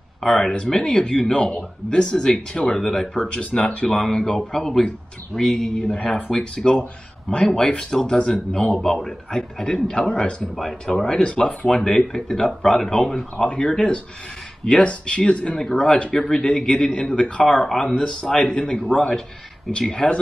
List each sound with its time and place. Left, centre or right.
0.2 s a man's voice: centre
10.5 s a man's voice: centre